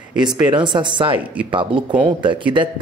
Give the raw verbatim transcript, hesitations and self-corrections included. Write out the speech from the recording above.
Esperança sai e Pablo conta que detesta.